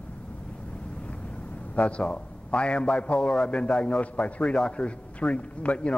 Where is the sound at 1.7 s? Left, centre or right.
Left.